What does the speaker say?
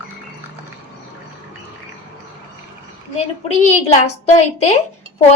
నేను ఇప్పుడు ఈ గ్లాస్తో అయితే 4.